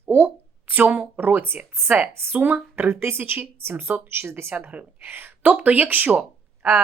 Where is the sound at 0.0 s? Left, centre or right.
Right.